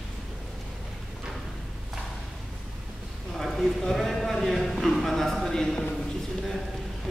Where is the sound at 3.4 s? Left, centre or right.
Centre.